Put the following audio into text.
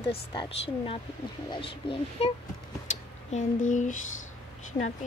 That should not be in here. That should be in here. And these should not be.